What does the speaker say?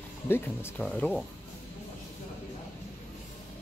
big in this car at all.